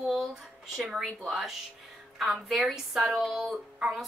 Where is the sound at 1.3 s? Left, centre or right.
Centre.